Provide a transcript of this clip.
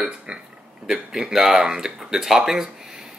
The toppings.